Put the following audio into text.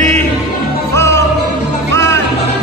3, 4, 5.